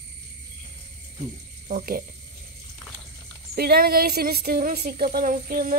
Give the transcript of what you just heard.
Okay, ഇതാണ് guys ഇനി steering stick. അപ്പോൾ നമുക്കിന്ന്